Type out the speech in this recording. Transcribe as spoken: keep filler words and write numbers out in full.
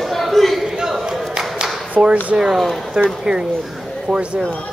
Four zero, third period, four zero.